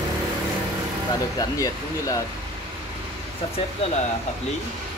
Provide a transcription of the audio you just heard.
Và được dẫn nhiệt cũng như là sắp xếp rất là hợp lý.